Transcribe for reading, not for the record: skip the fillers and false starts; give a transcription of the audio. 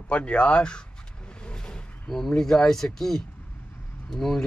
Pra de acho. Vamos ligar isso aqui. Não.